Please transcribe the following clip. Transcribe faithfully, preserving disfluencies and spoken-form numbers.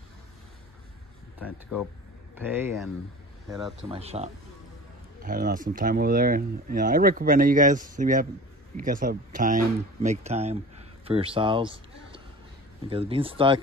Time to go pay and head out to my shop. I had an awesome time over there. You know, I recommend that you guys, if you have, you guys have time, make time for yourselves, because being stuck.